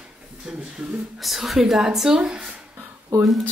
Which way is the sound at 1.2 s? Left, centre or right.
Centre.